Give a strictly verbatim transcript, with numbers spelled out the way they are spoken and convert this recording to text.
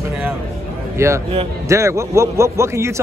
Yeah. Yeah. Derek, what what what, what can you tell?